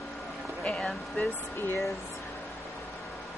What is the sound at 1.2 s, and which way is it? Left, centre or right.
Speech, left.